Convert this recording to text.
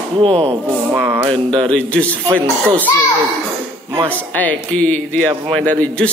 Wow, pemain dari Juventus ini Mas Eki, dia pemain dari.